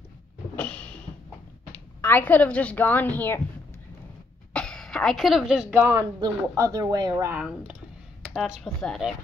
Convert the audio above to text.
I could have just gone here. I could have just gone the other way around. That's pathetic.